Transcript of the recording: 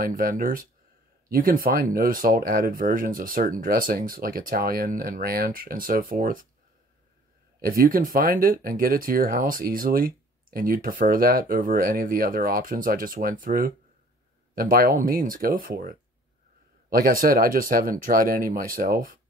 Vendors, you can find no salt added versions of certain dressings like Italian and ranch and so forth. If you can find it and get it to your house easily, and you'd prefer that over any of the other options I just went through, then by all means go for it. Like I said, I just haven't tried any myself.